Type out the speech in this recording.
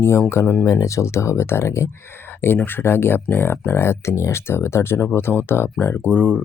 নিয়ম কানুন মেনে চলতে হবে। তার আগে এই নকশাটা আগে আপনি আপনার আয়ত্তে নিয়ে আসতে হবে। তার জন্য প্রথমত আপনার গুরুর